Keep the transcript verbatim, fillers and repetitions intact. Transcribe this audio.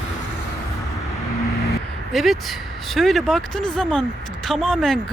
Evet, şöyle baktığınız zaman tamamen.